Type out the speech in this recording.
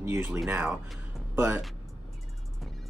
Usually now, but.